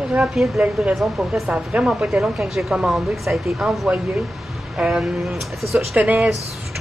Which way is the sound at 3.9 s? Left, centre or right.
Centre.